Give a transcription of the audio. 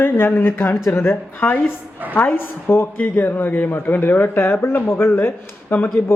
ഞാൻ നിങ്ങൾക്ക് കാണിച്ചിരുന്നത് ഐസ് ഹോക്കി കയറുന്ന ഗെയിം ആട്ടോ. കണ്ടില്ലേ, ഇവിടെ ടേബിളിന്റെ മുകളിൽ നമുക്ക് ഈ